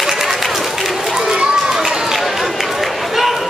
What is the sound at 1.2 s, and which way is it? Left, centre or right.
Run, right.